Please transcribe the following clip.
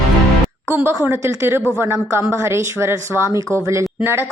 கும்பகோணத்தில் திருபுவனம் கம்பஹரேஸ்வரர் சுவாமி கோவிலில் நடக்கும்.